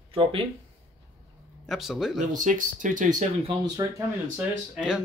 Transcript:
Drop in. Absolutely. Level 6, 227 Collins Street. Come in and see us. And